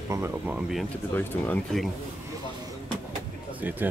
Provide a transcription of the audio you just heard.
Schauen wir mal, ob wir Ambientebeleuchtung ankriegen. Seht ihr?